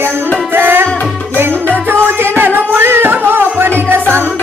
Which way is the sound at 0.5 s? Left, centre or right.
Right.